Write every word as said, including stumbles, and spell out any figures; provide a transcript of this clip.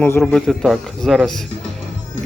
Зробити так. Зараз.